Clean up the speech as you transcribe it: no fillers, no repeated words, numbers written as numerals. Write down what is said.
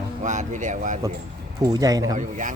ว่าที่แรกว่า บักผู้ใหญ่นะครับ อยู่ยาง